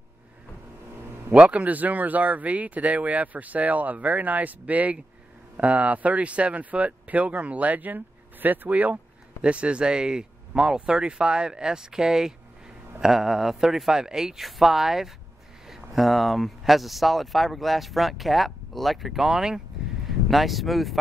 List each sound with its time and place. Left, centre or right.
1.3 s speech: centre